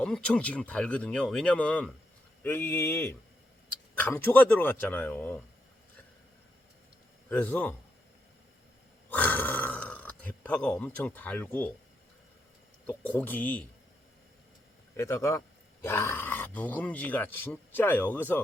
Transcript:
엄청 지금 달거든요. 왜냐면 여기 감초가 들어갔잖아요. 그래서 대파가 엄청 달고 또 고기에다가 야, 묵은지가 진짜 여기서.